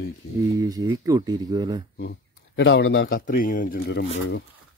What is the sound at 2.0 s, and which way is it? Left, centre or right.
Speech, left.